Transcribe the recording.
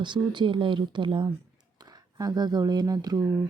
ಸೂಜಿ ಎಲ್ಲ ಇರುತ್ತಲ್ಲ, ಹಾಗಾಗಿ ಅವಳು ಏನಾದರೂ.